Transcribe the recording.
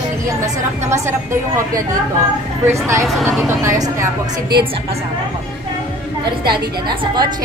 Ian, masarap na masarap daw yung hopya dito. First time, so nandito tayo sa Quiapo. Si Dids ang kasama ko. Pero si Daddy dyan, nasa kotse.